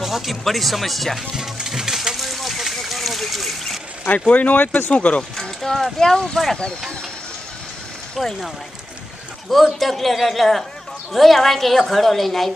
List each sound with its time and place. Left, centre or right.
0.0 s a woman's voice: centre
1.3 s a sound: centre
4.3 s speech: left
5.4 s a sound: centre
5.9 s speech: centre
8.2 s a woman's voice: centre
9.5 s a woman's voice: centre